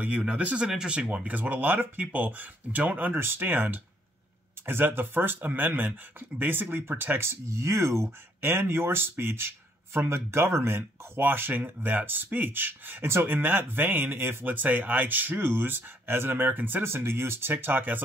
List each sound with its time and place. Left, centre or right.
0.6 s speech: centre
1.1 s speech: right
7.2 s speech: right
8.4 s speech: right
10.8 s speech: right
14.4 s speech: right
16.8 s speech: right